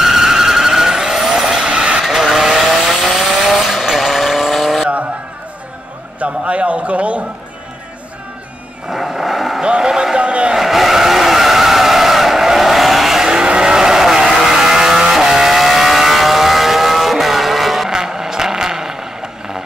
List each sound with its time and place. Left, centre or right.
0.0 s vehicle: centre
2.3 s vehicle: centre
2.9 s vehicle: centre
3.3 s vehicle: centre
6.1 s a sound: right
8.9 s vehicle: centre
9.6 s a sound: right
10.1 s vehicle: right
10.6 s skidding: centre
13.2 s vehicle: right
14.0 s vehicle: centre
17.8 s vehicle: centre